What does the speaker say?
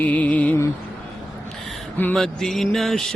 Medina.